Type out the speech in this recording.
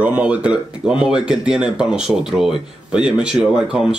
Vamos a ver qué él tiene para nosotros hoy. But yeah, make sure you like, comment,